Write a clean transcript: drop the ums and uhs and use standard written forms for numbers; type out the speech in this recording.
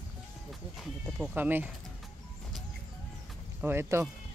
Dito po kami. Oh, ito.